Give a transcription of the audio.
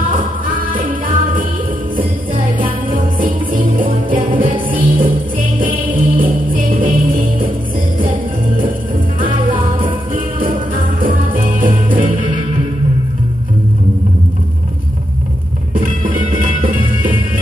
爱你到底是这样用心情，我整个心献给你，献给你是真心。I love you, baby.